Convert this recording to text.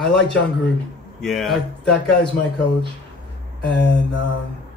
I like Jon Gruden. Yeah. That guy's my coach. And